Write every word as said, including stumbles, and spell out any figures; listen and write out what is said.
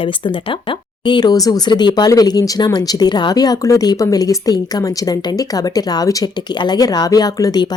లభిస్తుందట. ఈ రోజు ఉసిరి దీపాలు వెలిగించినా మంచిది. రావి ఆకులో దీపం వెలిగిస్తే ఇంకా మంచిదంటండి. కాబట్టి రావి చెట్టుకి అలాగే రావి ఆకులో దీపాలు.